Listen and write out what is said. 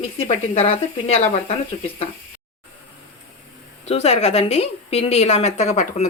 Mixie పట్టిన తర్వాత పిండి ఎలా పడతానో చూపిస్తాను. చూసారు కదండి, పిండి ఇలా మెత్తగా పట్టుకున్న.